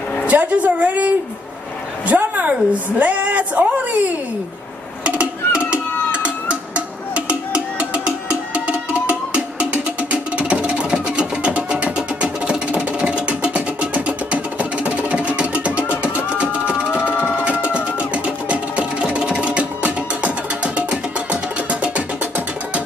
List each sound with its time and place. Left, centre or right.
0.3 s a woman's voice: right
5.0 s music: right
7.2 s music: right
16.9 s music: left
17.5 s music: right